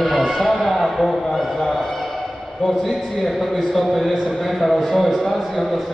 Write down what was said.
Sada borba za pozicije, prvi 150 metara u svojoj stazi, onda se